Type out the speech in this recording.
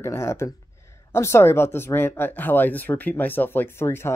Gonna happen. I'm sorry about this rant, how I just repeat myself like 3 times.